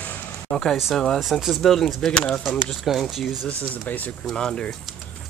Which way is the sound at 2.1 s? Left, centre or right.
Centre.